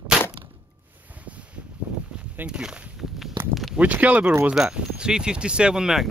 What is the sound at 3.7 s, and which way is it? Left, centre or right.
Speech, right.